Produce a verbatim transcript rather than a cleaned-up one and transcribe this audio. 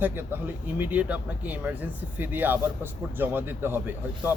থাকে, তাহলে ইমিডিয়েট আপনাকে ইমার্জেন্সি ফি দিয়ে আবার পাসপোর্ট জমা দিতে হবে। হয়তো।